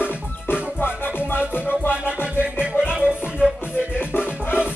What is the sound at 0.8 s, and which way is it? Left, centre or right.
Music, left.